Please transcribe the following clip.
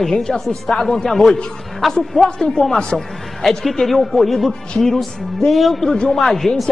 Gente assustada ontem à noite. A suposta informação é de que teriam ocorrido tiros dentro de uma agência.